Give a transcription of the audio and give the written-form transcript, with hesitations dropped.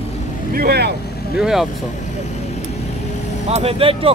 R$1.000. R$1.000, pessoal. Pra vender.